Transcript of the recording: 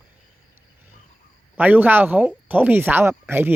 ปลายูข้าวของพี่สาวครับให้พี่